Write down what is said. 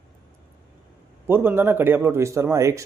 પોરબંદરના કડિયા પ્લોટ વિસ્તારમાં એક